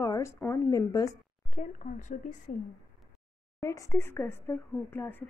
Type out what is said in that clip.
Scars on limbus can also be seen. Let's discuss the WHO classification.